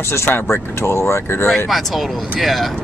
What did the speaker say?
Just trying to break your total record, right? Break my total, yeah.